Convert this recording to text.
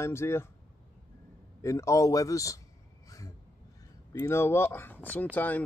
Here in all weathers. But you know what? Sometimes.